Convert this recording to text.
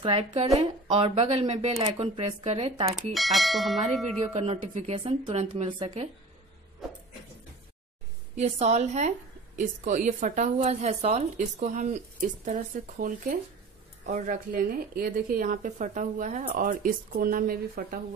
Subscribe करें और बगल में bell icon press करें ताकि आपको हमारे वीडियो का नोटिफिकेशन तुरंत मिल सके। ये शॉल है, इसको ये फटा हुआ है शॉल, इसको हम इस तरह से खोल के और रख लेंगे। ये देखिए यहाँ पे फटा हुआ है और इस कोना में भी फटा हुआ।